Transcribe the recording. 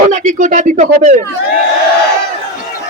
নাকি কোটা দিতে হবে।